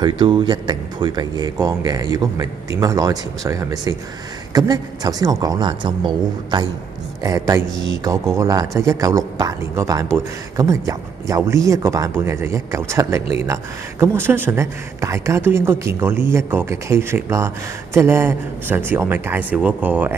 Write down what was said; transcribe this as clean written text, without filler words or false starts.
佢都一定配備夜光嘅。如果唔係點樣攞去潛水係咪先？咁呢，頭先我講啦，就冇第二個嗰個啦，即係1968年嗰個版本。咁啊有呢一個版本嘅就係1970年啦。咁我相信呢，大家都應該見過呢一個嘅 K shape 啦。即係呢，上次我咪介紹嗰個。